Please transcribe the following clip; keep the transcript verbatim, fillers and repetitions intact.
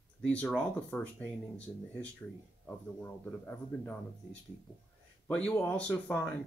These are all the first paintings in the history of the world that have ever been done of these people. But you will also find